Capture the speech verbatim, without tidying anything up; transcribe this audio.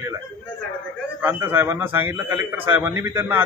आहे. प्रांत साहेबांना सांगितलं, कलेक्टर साहेबांनी बी त्यांना.